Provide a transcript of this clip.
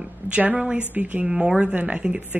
Generally speaking, more than I think it's